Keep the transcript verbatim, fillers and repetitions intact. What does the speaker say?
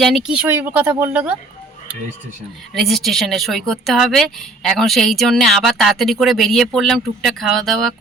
জানি কি সই কথা বললো গো? রেজিস্ট্রেশন। রেজিস্ট্রেশনে সই করতে হবে এখন, সেই জন্যে আবার তাড়াতাড়ি করে বেরিয়ে পড়লাম টুকটাক খাওয়া দাওয়া।